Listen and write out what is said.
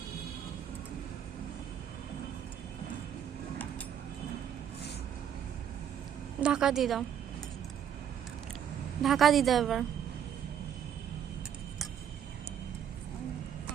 ঢাকা দিয়ে দাও, ঢাকা দিয়ে দাও এবার।